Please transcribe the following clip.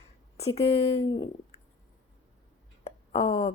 지금